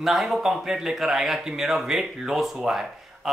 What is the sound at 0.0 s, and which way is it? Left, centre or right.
Speech, centre.